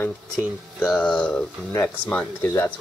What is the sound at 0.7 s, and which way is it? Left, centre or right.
Speech, centre.